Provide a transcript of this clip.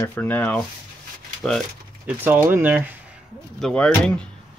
For now, but it's all in there. The wiring.